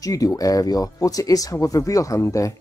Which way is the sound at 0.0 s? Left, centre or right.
Left.